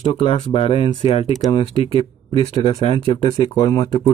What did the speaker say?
तो class 12 NCERT chemistry के पृष्ठ रसायन चैप्टर से एक और महत्वपूर्ण।